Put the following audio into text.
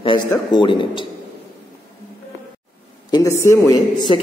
as the coordinate. In the same way, second